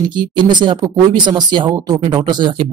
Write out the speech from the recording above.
इनमें से आपको कोई भी समस्या हो तो अपने डॉक्टर से जाके।